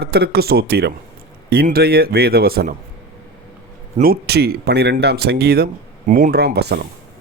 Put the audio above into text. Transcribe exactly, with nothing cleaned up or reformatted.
கர்த்தருக்கு சோத்திரம். இன்றைய வேதவசனம் நூற்றி பனிரெண்டாம் சங்கீதம் மூன்றாம் வசனம்.